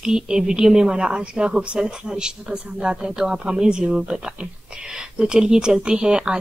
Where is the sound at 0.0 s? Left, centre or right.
Centre.